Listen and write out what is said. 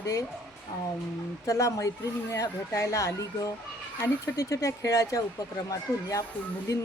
चला मैत्रीण भेटायला आली गं आणि छोट्या छोट्या खेळाच्या उपक्रमातून या मुलींना.